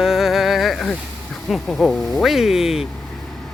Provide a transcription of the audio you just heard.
โอ้โห